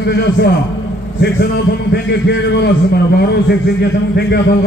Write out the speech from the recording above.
Жаса 86 мың теңге келіп аласың, мына бару 87 мың теңге аталған.